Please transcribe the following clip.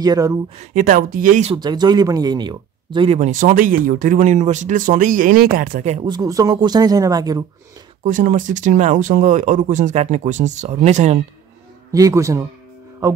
इयरहरू यताउति यही सोध्छ कि जहिले पनि यही नै हो, जहिले पनि सधैँ यही हो। त्रिभुवन युनिभर्सिटीले सधैँ यही नै काट्छ क्या, उसँग क्वेसनै छैन बाँकीहरू। क्वेसन नम्बर 16मा उसँग अरू क्वेसन्स काट्ने क्वेसन्सहरू नै छैनन्, यही क्वेसन हो। अब।